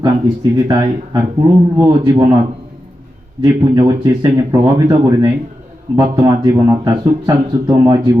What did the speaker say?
Sukkan sthiti thai, ar purbo jibonot je punyo gocche seni probhabito gurinei bottoman jibonot tar suk santimoy jibon.